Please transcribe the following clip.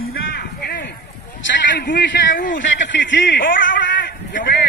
Saya ibu 1051. Ora oleh. Ya wis.